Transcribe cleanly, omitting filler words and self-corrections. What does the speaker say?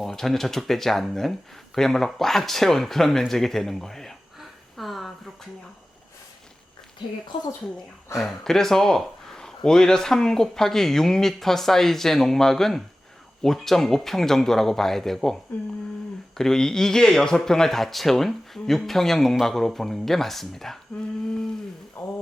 전혀 저촉되지 않는 그야말로 꽉 채운 그런 면적이 되는 거예요. 아, 그렇군요. 되게 커서 좋네요. 네, 그래서 오히려 3 곱하기 6m 사이즈의 농막은 5.5평 정도라고 봐야 되고, 그리고 이게 6평을 다 채운 6평형 농막으로 보는 게 맞습니다.